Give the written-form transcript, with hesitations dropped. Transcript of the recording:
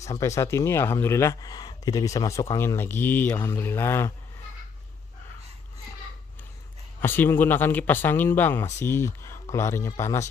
Sampai saat ini alhamdulillah tidak bisa masuk angin lagi, alhamdulillah. Masih menggunakan kipas angin bang? Masih. Kalau harinya panas.